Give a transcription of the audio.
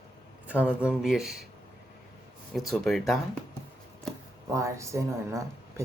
Tanıdığım bir YouTuber'dan Varislerin Oyunu.